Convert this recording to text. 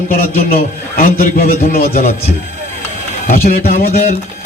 করার জন্য আন্তরিকভাবে ধন্যবাদ জানাচ্ছি। আসলে এটা আমাদের।